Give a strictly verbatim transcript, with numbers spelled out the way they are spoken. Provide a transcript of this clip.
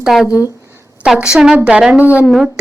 ತಾಗಿ ತಕ್ಷಣ ಧರಣಿಯನ್ನು.